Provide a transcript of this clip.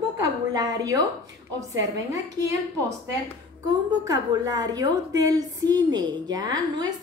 Vocabulario, observen aquí el póster con vocabulario del cine, ¿ya?